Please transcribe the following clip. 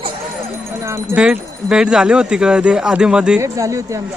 पण आमच्या भेट भेट झाली होती का आधीमध्ये? भेट झाली होती आमची.